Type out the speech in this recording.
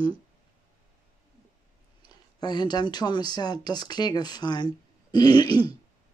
Weil hinterm Turm ist ja das Klee gefallen.